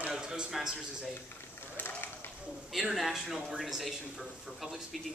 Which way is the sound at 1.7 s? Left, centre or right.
Left.